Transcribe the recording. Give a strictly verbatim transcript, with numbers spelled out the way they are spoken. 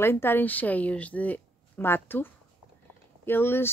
Além de estarem cheios de mato, eles